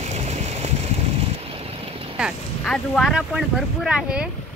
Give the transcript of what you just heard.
आज वारा पण भरपूर आहे.